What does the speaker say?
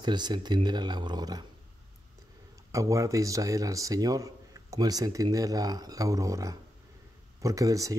Que el centinela la aurora. Aguarda Israel al Señor como el centinela la aurora, porque del Señor.